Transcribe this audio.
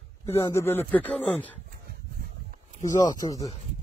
Bir dənə də belə pekanın bizi atırdı.